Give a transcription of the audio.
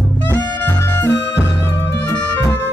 (no speech)